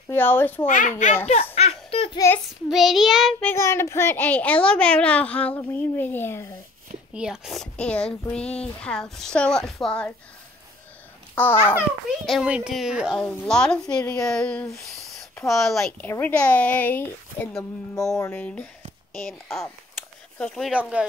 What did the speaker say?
We always want to yes. After this video, we're going to put a LOL Halloween video. Yeah, and we have so much fun. And we do a lot of videos, probably like every day in the morning, and because we don't go.